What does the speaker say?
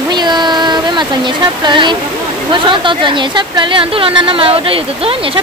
Bây giờ bên mà chọn nhà sắp lại đi, tôi sống tao chọn nhà sắp lại đi, tôi lo năn mà ở đây tôi nhà sắp.